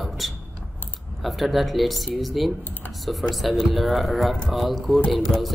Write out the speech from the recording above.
After that, let's use them. So first I will wrap all code in browser.